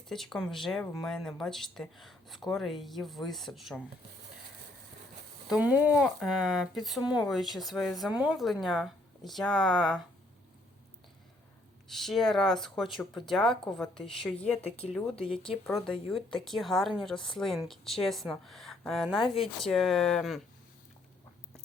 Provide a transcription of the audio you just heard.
Листячком вже в мене, бачите, скоро її висаджу. Тому, підсумовуючи своє замовлення, я ще раз хочу подякувати, що є такі люди, які продають такі гарні рослинки. Чесно, навіть.